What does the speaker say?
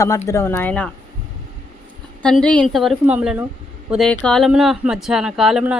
సమర్థుడవు నాయన. తండ్రి, ఇంతవరకు మమ్మలను ఉదయకాలమున, మధ్యాహ్న కాలమున,